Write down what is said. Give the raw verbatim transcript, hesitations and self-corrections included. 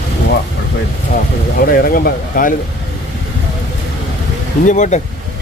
പോവാ, കുഴപ്പമില്ല. ആ, അവിടെ ഇറങ്ങുമ്പോൾ കാല് ഇനി പോട്ടെ.